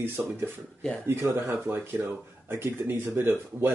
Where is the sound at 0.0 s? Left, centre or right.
Right.